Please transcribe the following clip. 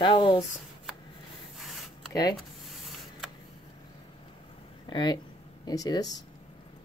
Towels. Okay. Alright, you see this?